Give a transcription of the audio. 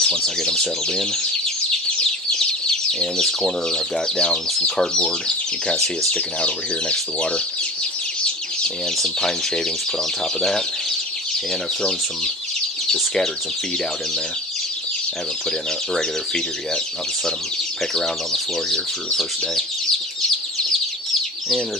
Once I get them settled in. And this corner I've got down some cardboard. You can kind of see it sticking out over here next to the water. And some pine shavings put on top of that. And I've thrown some, just scattered some feed out in there. I haven't put in a regular feeder yet. I'll just let them peck around on the floor here for the first day. And there's